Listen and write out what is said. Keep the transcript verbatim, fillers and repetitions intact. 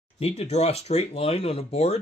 Need to draw a straight line on a board?